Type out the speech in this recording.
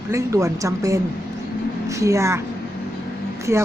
เร่งด่วนจำเป็น เคลียร์